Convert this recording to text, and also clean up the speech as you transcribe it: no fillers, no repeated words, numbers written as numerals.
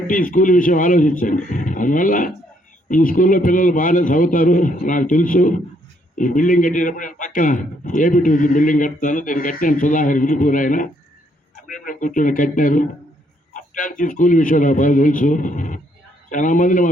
ఈ స్కూల్ విషయం ఆలోచించండి. అందువల్ల ఈ స్కూల్లో పిల్లలు బాగానే చదువుతారు, నాకు తెలుసు. ఈ బిల్డింగ్ కట్టేటప్పుడు నేను పక్కన ఏపీటీ బిల్డింగ్ కడతాను, దీన్ని కట్టాను సుధాకర్ విలుపూరు ఆయన అప్పుడప్పుడు కూర్చొని కట్టినారు. అప్పటి ఈ స్కూల్ విషయం నాకు బాగా తెలుసు. చాలా మందిని మా